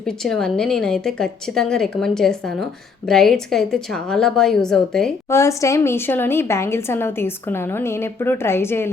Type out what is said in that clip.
చూపించినవన్నీ నేనైతే ఖచ్చితంగా రికమెండ్ చేస్తాను. బ్రైడ్స్కి అయితే చాలా బాగా యూజ్ అవుతాయి. ఫస్ట్ టైం మీషోలోని ఈ బ్యాంగిల్స్ అన్నవి తీసుకున్నాను. నేను ఎప్పుడూ ట్రై చేయలేదు.